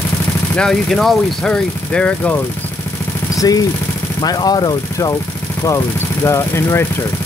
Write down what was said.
Now you can always hurry. There it goes. See, my auto choke closed, the enricher.